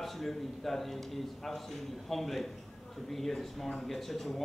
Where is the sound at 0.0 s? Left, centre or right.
Centre.